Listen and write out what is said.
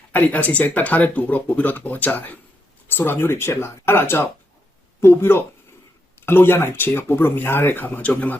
အဲ့ဒီ LCCI တက်ထားတဲ့သူတော့ပိုပြီးတော့သဘောကျတယ်ဆိုတာမျိုးတွေဖြစ်လာတယ်အဲ့ဒါကြောင့်ပိုပြီးတော့အလုပ်ရနိုင်ခြေကပိုပြီးတော့များတဲ့အခါမှာကျွန်တော်မြန်မာ